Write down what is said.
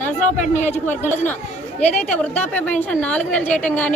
నరసరావుపేట నియోజకవర్గం రోజున ఏదైతే వృద్ధాప్య పెన్షన్ 4000 చేయటం కానీ.